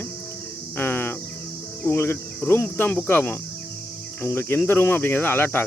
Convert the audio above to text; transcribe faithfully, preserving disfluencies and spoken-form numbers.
உங்களுக்கு ரூம் தான் புக் ஆகும். உங்களுக்கு எந்த ரூம் அப்படிங்கிறது அலர்ட் ஆகும்.